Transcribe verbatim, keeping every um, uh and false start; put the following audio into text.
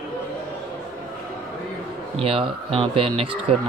या यहाँ पे नेक्स्ट करना।